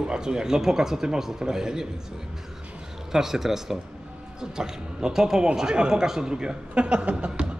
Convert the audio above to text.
A tu jaki? No pokaż, co ty masz za telefon. A ja nie wiem, co ja mam. Patrzcie teraz to. To taki mam. No to połączysz, a pokaż to drugie.